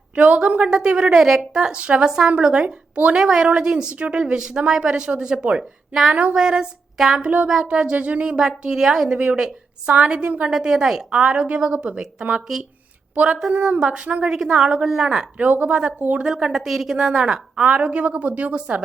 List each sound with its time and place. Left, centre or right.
0.4 s speech: right
0.7 s a woman's voice: centre
3.2 s a woman's voice: centre
5.4 s a woman's voice: right
5.9 s a woman's voice: centre
7.3 s a woman's voice: right; by 9.1 s centre
9.1 s a woman's voice: right
10.5 s a woman's voice: centre
11.1 s a woman's voice: right
13.7 s a woman's voice: centre
14.3 s a woman's voice: centre
15.4 s speech: right
16.3 s a woman's voice: centre
17.7 s a woman's voice: right